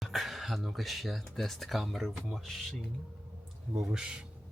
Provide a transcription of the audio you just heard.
Так, а ну-ка ще тест камери в машині. Бо ви ж.